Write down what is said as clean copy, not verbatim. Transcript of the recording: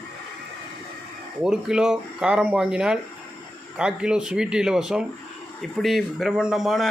1 kilo காரம் வாங்கினால் 1/4 kilo sweet இலவசம். இப்படி பிரம்மாண்டமான.